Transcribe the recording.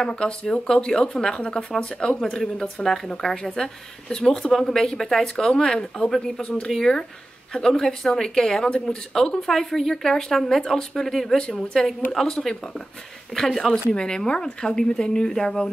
Kamerkast wil, koop die ook vandaag. Want dan kan Frans ook met Ruben dat vandaag in elkaar zetten. Dus mocht de bank een beetje bij tijds komen, en hopelijk niet pas om 3 uur, ga ik ook nog even snel naar Ikea. Want ik moet dus ook om 5 uur hier klaarstaan met alle spullen die de bus in moeten. En ik moet alles nog inpakken. Ik ga niet alles nu meenemen hoor, want ik ga ook niet meteen nu daar wonen.